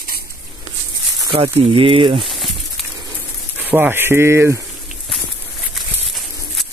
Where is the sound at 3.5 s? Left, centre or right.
Right.